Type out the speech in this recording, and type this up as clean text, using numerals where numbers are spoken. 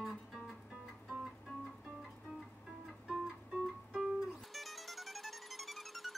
(no speech)